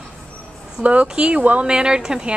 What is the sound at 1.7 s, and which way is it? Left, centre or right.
Speech, centre.